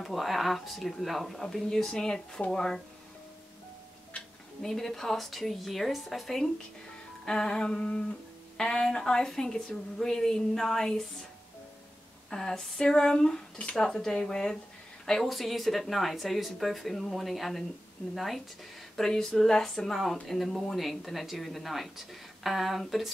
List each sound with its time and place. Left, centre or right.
0.0 s speech: centre
4.6 s speech: centre
7.2 s speech: centre
12.3 s speech: centre
18.9 s speech: centre